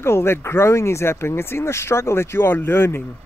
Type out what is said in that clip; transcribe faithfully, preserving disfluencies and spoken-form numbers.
That growing is happening. It's in the struggle that you are learning.